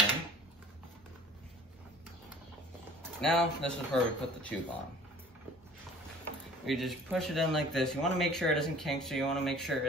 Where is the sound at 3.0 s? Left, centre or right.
Centre.